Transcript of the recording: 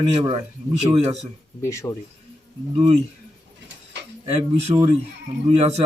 নিয়ে বেড়ায়, বিষহরি আছে। বিষহরি। 2, এক বিষহরি, 2 আছে।